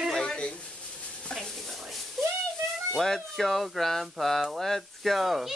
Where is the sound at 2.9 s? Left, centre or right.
Centre.